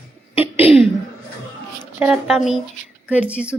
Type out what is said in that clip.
तर आता मी घरची.